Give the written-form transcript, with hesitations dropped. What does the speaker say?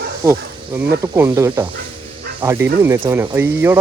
ഓ, എന്നിട്ട് കൊണ്ട് കേട്ടാ, അടിയിൽ നിന്നേച്ചവനാ. അയ്യോടാ.